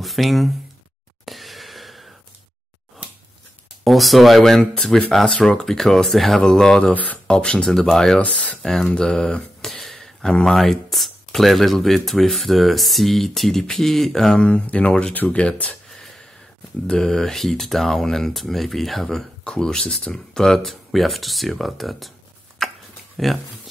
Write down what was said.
Thing. Also, I went with ASRock because they have a lot of options in the BIOS, and I might play a little bit with the CTDP in order to get the heat down and maybe have a cooler system. But we have to see about that. Yeah.